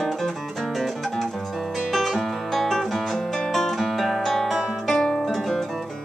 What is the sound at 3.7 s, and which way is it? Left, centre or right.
Music, centre.